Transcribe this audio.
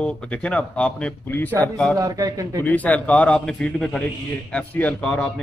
देखें ना, आपने पुलिस एहलकार आपने फील्ड में खड़े किए, FC एहलकार आपने।